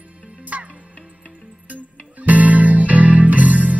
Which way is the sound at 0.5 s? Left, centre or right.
Right.